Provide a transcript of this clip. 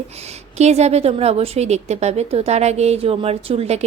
কে যাবে তোমরা অবশ্যই দেখতে পাবে। তো তার আগে এই যে আমার চুলটাকে